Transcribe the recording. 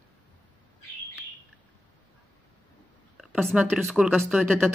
Посмотрю, сколько стоит этот.